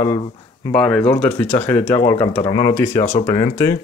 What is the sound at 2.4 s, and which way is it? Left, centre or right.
Speech, left.